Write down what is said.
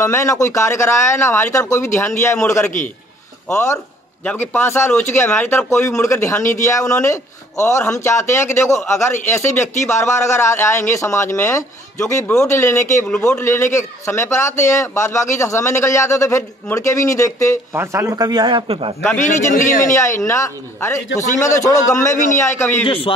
में ना कोई कार्य कराया है, ना हमारी तरफ कोई भी ध्यान दिया है मुड़ करके। और जबकि 5 साल हो चुके हैं, हमारी तरफ कोई भी मुड़कर ध्यान नहीं दिया है उन्होंने। और हम चाहते हैं कि देखो, अगर ऐसे व्यक्ति बार बार अगर आएंगे समाज में, जो कि वोट लेने के समय पर आते हैं, बाद बाकी जब समय निकल जाता है तो फिर मुड़ के भी नहीं देखते। 5 साल में कभी आए आपके पास? कभी नहीं, जिंदगी में नहीं आए ना। अरे खुशी में तो छोड़ो, गम में भी नहीं आए कभी भी।